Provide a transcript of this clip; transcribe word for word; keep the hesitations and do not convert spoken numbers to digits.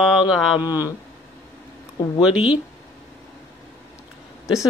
Um, woody. This